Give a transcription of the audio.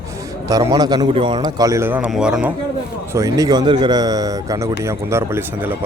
தரமான கன்றுக்குட்டி வாங்கணும்னா காலையில் தான் நம்ம வரணும். ஸோ இன்றைக்கி வந்திருக்கிற கன்றுக்குட்டிங்க குந்தாரப்பள்ளி சந்தையில்.